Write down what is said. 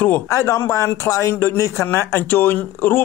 គ្រោះ។ ឯកឧត្តមបានថ្លែងដូចនេះ ខណៈអញ្ជើញរួ